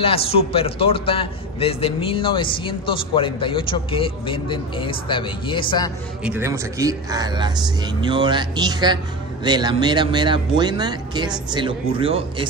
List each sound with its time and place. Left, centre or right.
0.0 s a man's voice: centre
6.2 s speech: centre